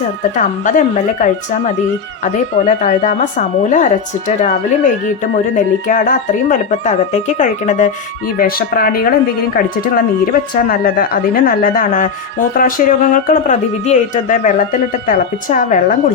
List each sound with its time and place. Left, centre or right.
0.3 s speech: left
2.2 s speech: left